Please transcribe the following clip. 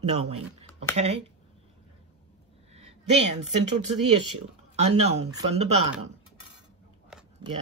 Knowing, okay? Then, central to the issue, unknown from the bottom.